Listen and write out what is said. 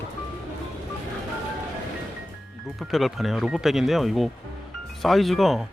Roof bag을 파네요. Roof bag인데요. 이거 사이즈가.